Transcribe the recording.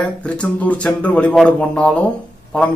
திருச்செந்தூர் சென்று வழிபாடு பண்ணாலும் பலன்.